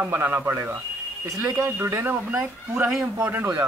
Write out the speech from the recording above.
बनाना पड़ेगा। इसलिए क्या है, ड्यूडेनम अपना एक पूरा ही इंपॉर्टेंट हो जाता है।